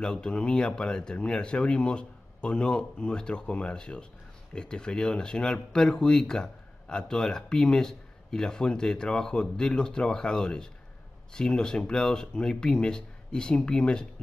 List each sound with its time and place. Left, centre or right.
0.0 s speech: centre